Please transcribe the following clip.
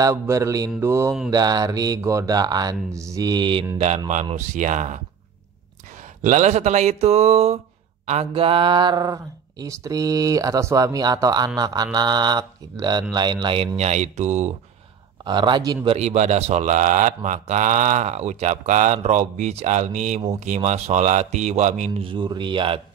Berlindung dari godaan jin dan manusia. Lalu setelah itu, agar istri atau suami atau anak-anak dan lain-lainnya itu rajin beribadah sholat, maka ucapkan Robbij'alni muqima sholati wa min zurriyati.